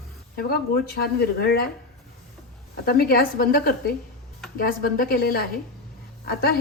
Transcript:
हे बघा, गूळ छान विरघळला आहे. आता मी गॅस बंद करते. गॅस बंद केलेला आहे. आता.